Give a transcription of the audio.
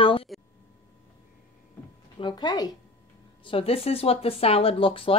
Okay, so this is what the salad looks like.